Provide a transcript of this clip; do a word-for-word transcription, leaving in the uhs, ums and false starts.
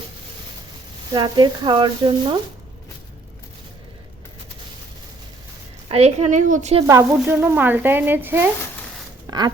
রাতের খাওয়ার জন্য। আর এখানে হচ্ছে বাবুর জন্য মালটা এনেছে।